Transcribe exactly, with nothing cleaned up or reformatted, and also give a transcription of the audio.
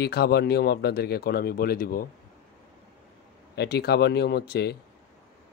খাবার নিয়ম আপনাদেরকে এখন আমি বলে দিব। এটি খাবার নিয়ম হচ্ছে।